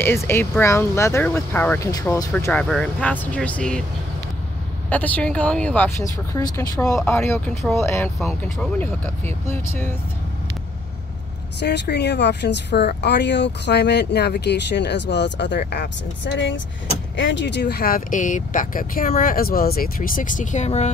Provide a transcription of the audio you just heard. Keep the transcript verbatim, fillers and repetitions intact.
Is a brown leather with power controls for driver and passenger seat. At the steering column, you have options for cruise control, audio control, and phone control when you hook up via Bluetooth. Center screen, you have options for audio, climate, navigation, as well as other apps and settings. And you do have a backup camera as well as a three sixty camera.